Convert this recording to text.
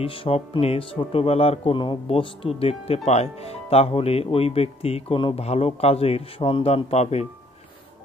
স্বপ্নে ছোটবেলার কোনো বস্তু দেখতে পায়, তাহলে ওই ব্যক্তি কোনো ভালো কাজের সন্ধান পাবে।